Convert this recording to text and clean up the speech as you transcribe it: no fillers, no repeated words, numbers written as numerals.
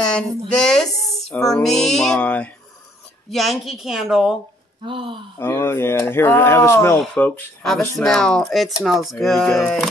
And this, for me, Yankee Candle. Oh, yeah. Here, have a smell, folks. Have a smell. It smells good.